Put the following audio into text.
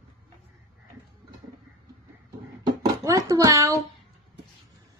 What wow?